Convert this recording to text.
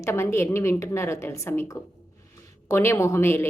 ఎంతమంది ఎన్ని వింటున్నారో తెలుసా మీకు? కొనే మొహమే.